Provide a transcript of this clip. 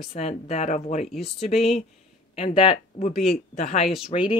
that of what it used to be. And that would be the highest rating.